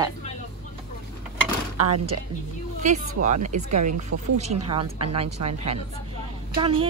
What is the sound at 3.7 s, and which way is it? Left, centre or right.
Speech, right.